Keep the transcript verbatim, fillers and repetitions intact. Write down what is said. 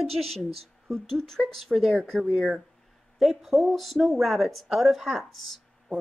Magicians who do tricks for their career. They pull snow rabbits out of hats.